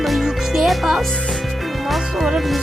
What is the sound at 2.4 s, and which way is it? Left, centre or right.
Speech, centre.